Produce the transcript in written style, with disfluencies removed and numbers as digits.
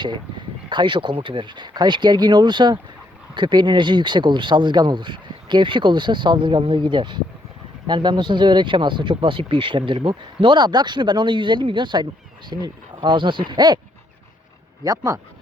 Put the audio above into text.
Şey, kayış o komutu verir. Kayış gergin olursa köpeğin enerjisi yüksek olur, saldırgan olur. Gevşek olursa saldırganlığı gider. Yani ben bunu size öğreteceğim aslında. Çok basit bir işlemdir bu. Nora, bırak şunu, ben ona 150 milyon saydım. Senin ağzına Hey! Yapma.